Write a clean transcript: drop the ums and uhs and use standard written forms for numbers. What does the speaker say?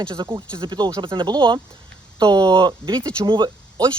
Чи за кухню, чи за підлогу, що би це не було, то дивіться, чому ви. Ось.